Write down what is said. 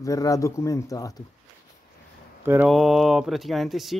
Verrà documentato. Però praticamente sì,